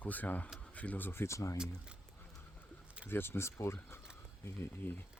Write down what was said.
Dyskusja filozoficzna i wieczny spór i